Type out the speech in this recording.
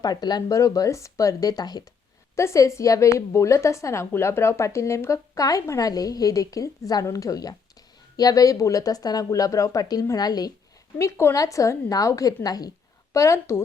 पाटलांबरोबर स्पर्धेत आहेत. तसेच यावेळी बोलत असताना गुलाबराव पाटील नेमकं काय म्हणाले हे देखील जाणून घेऊया. यावेळी बोलत असताना गुलाबराव पाटील म्हणाले, मी कोणाचं नाव घेत नाही, परंतु.